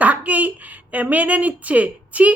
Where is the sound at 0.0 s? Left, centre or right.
Right.